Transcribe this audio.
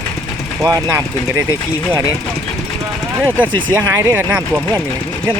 เพราะว่าน้ำขึ้นก็ได้แต่ขี่เหือเด้ เออก็สิเสียหายเด้คันน้ำท่วมเฮือนนี่เฮือน